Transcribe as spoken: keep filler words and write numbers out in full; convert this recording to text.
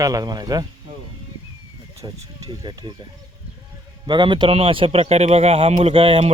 आलाच म्हणायचा. हो. अच्छा अच्छा, ठीक आहे, ठीक आहे. बघा मित्रांनो, अशा प्रकारे बघा हा मुलगा या.